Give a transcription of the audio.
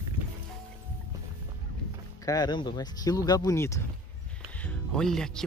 Caramba, mas que lugar bonito. Olha que